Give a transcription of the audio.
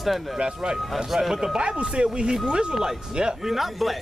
That's right. That's right. But the Bible said we Hebrew Israelites. Yeah. We not black.